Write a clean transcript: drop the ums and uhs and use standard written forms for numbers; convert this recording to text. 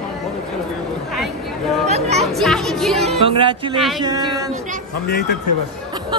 Congratulations. हम यहीं तक थे बस।